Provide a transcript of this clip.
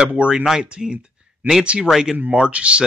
February 19th, Nancy Reagan March 6th.